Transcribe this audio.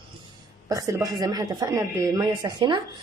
بغسل البشرة زي ما إحنا اتفقنا بميه ساخنة.